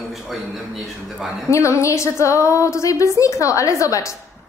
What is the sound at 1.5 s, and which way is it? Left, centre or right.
A woman's voice, left.